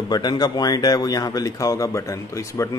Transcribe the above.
Button का point है वो यहाँ पे लिखा होगा बटन, तो इस बटन।